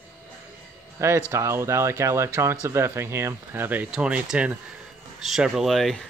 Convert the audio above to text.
Hey, it's Kyle with Alleycat Electronics of Effingham. I have a 2010 Chevrolet.